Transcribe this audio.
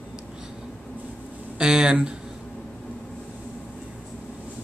And.